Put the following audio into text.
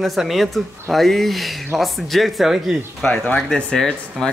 Financiamento. Aí, nossa, Diego do céu, hein, aqui. Pai, tomara que dê certo, tomara.